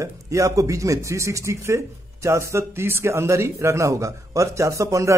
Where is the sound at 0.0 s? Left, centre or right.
Right.